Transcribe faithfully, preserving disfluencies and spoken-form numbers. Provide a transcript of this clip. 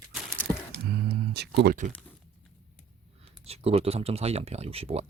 음, 십구 볼트, 십구 볼트 삼 점 사이 암페어 육십오 와트.